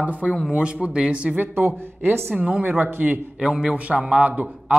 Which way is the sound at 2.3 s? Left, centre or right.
Centre.